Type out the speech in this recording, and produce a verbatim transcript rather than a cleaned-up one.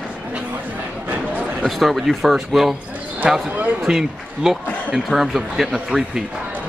Let's start with you first, Will. How's the team look in terms of getting a three-peat?